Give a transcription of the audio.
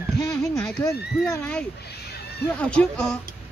แค่ให้หงายขึ้นเพื่ออะไร เพื่อเอาเชือกออก